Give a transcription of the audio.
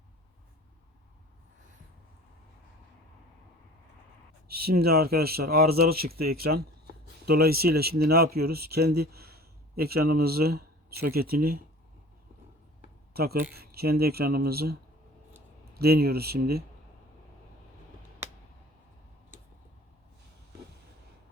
Şimdi arkadaşlar arızalı çıktı ekran. Dolayısıyla şimdi ne yapıyoruz? Kendi ekranımızı soketini takıp kendi ekranımızı deniyoruz şimdi.